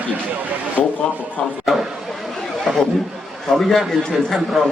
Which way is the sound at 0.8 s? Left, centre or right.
Left.